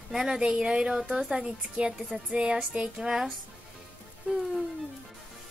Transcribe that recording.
なのでいろいろお父さんに付き合って撮影をしていきます。